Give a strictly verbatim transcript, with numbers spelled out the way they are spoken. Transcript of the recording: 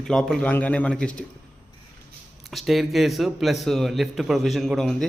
లోపల రాగానే మనకి stair case plus lift provision కూడా ఉంది.